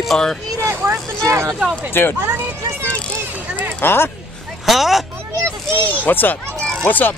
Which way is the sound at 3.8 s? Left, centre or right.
Left.